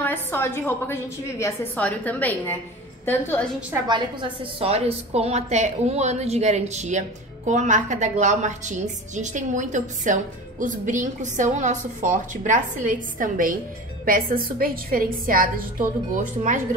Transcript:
Não é só de roupa que a gente vive, acessório também, né? Tanto a gente trabalha com os acessórios com até um ano de garantia, com a marca da Glau Martins. A gente tem muita opção, os brincos são o nosso forte, braceletes também, peças super diferenciadas de todo gosto, mais